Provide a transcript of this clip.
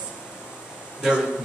They're